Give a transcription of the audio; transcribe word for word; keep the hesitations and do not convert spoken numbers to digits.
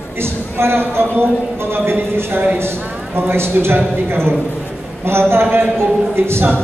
Is para kamo mga beneficiaries, mga estudyante karon, mahatagan og insakto.